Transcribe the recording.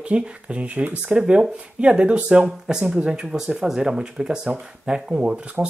Aqui, que a gente escreveu, e a dedução é simplesmente você fazer a multiplicação, né, com outros conceitos.